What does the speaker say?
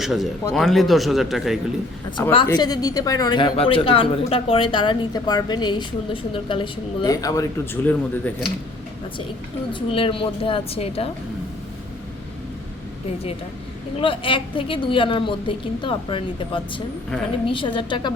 10,000, only 10,000 টাকা এগুলি। আচ্ছা, বাচ্চাদের দিতে পারেন, অনেক উপরে কান ফুটা করে তারা নিতে পারবেন এই সুন্দর সুন্দর কালেকশনগুলো। আবার একটু ঝুলের মধ্যে দেখেন। আচ্ছা, একটু ঝুলের মধ্যে আছে এটা। এই যে এটা, এগুলো 1 থেকে 2 আনার মধ্যে কিন্তু আপনারা নিতে পারছেন। মানে 20,000 টাকা।